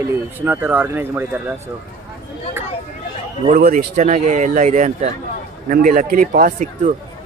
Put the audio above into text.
ಇಲ್ಲಿ ವಿಶ್ವನಾಥ್ ಅವರು ಆರ್ಗನೈಸ್ ಮಾಡಿದಾರಲ್ಲ, ಸೊ ನೋಡ್ಬೋದು ಎಷ್ಟು ಚೆನ್ನಾಗಿ ಎಲ್ಲ ಇದೆ ಅಂತ. ನಮಗೆ ಲಕ್ಕಿಲಿ ಪಾಸ್ ಸಿಕ್ತು.